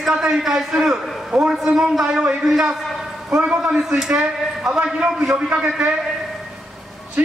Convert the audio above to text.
家庭に対する法律問題をえぐり出す、こういうことについて幅広く呼びかけて。